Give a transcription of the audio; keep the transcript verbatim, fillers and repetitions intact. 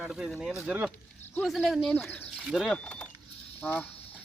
నడిపేది నేను. జరుగు. కూర్చునేది నేను. జరుగు. ఆ.